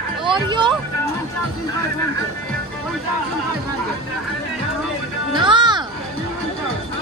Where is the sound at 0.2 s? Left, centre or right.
Centre.